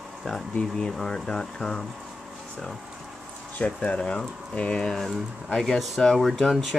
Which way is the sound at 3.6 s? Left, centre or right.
Left.